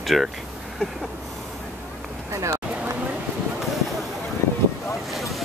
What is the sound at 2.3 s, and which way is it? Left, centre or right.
Speech, right.